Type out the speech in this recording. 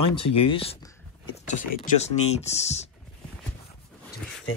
To use. It just needs to be fixed.